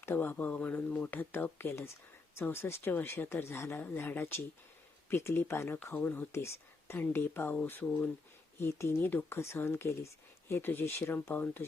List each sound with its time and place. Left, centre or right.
0.0 s speech: left
8.5 s speech: left